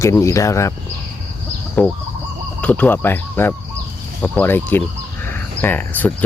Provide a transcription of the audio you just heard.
กินอีกแล้วนะครับ ปลูก ทั่วๆไปนะครับ พอได้กิน สุด